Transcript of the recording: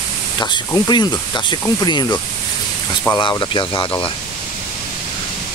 Tá se cumprindo, tá se cumprindo as palavras da piazada lá.